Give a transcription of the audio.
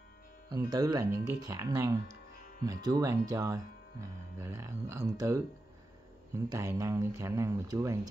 Ân tứ là những cái khả năng mà Chúa ban cho, gọi là ân tứ, những tài năng, những khả năng mà Chúa ban cho.